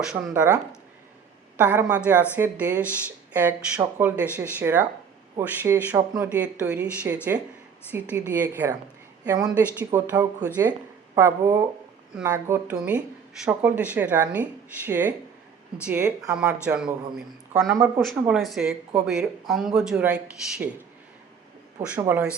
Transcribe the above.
বসুন্ধরা, তাহার মাঝে আছে দেশ এক সকল দেশের সেরা, ও সে স্বপ্ন দিয়ে তৈরি, সে যে স্মৃতি দিয়ে ঘেরা। এমন দেশটি কোথাও খুঁজে পাবো না গো তুমি, সকল দেশের রানী সে যে আমার জন্মভূমি। ক নম্বর প্রশ্ন বলা হয়েছে কবির অঙ্গ জোড়ায় কিসের? প্রশ্ন বলা হয়েছে।